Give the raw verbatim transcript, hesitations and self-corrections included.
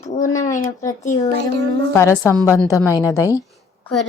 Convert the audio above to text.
పూర్ణమైన ప్రతి వరమును పరసంబంధమైనదై.